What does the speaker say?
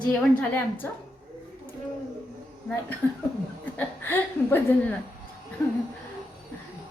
जेवण झालं आमचं. नाही बदलणार.